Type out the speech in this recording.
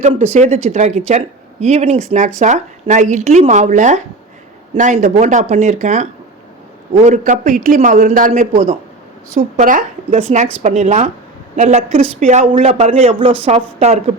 Welcome to Sethu Chitra kitchen. Evening ஸ்நாக்ஸாக நான் இட்லி மாவில் நான் இந்த போண்டா பண்ணியிருக்கேன். ஒரு கப்பு இட்லி மாவு இருந்தாலுமே போதும், சூப்பராக இந்த ஸ்நாக்ஸ் பண்ணிடலாம். நல்லா கிறிஸ்பியாக உள்ளே பாருங்கள் எவ்வளோ சாஃப்டாக இருக்குது.